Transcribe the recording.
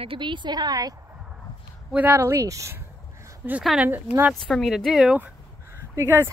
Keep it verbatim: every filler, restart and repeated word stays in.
Gabby, say hi. Without a leash, which is kind of nuts for me to do because